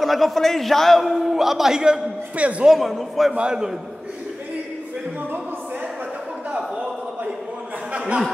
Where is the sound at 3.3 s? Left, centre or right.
Right.